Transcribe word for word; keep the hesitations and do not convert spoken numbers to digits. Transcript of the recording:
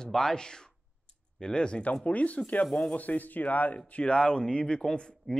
Baixo, beleza? Então por isso que é bom vocês tirar, tirar o nível,